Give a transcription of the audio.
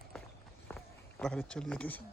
বাইরে চলে যেতেছে।